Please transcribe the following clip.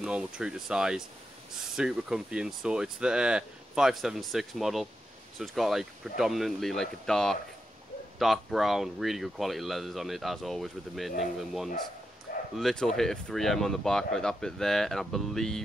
Normal true to size, super comfy insole. It's the 576 model, so it's got like predominantly like a dark, dark brown, really good quality leathers on it, as always with the Made in England ones. Little hit of 3M on the back, like that bit there, and I believe